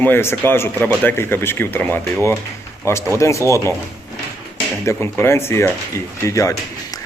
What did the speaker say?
Я все кажу, треба декілька бичків тримати. Його, бачите, один з одного. Йде конкуренція і їдять.